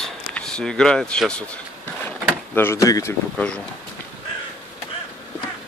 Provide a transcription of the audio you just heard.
Все играет. Сейчас вот даже двигатель покажу.